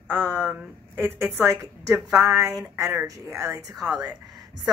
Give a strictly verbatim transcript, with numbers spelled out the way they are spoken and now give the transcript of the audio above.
Um, it's, it's like divine energy, I like to call it. So.